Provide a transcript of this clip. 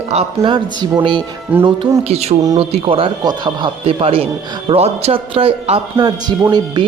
আপনার জীবনে নতুন কিছু উন্নতি করার কথা ভাবতে পারেন। রথযাত্রায় আপনার জীবনে।